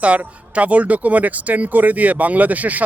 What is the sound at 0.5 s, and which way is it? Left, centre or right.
Speech, right.